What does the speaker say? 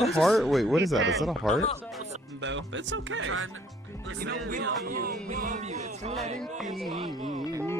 Heart? Wait, what is that? Is that a heart? Though, it's okay. You know, we love you. We love you. It's fine.